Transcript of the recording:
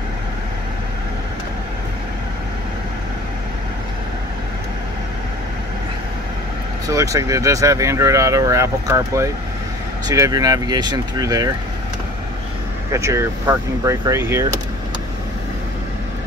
So it looks like it does have Android Auto or Apple CarPlay. So you have your navigation through there. Got your parking brake right here.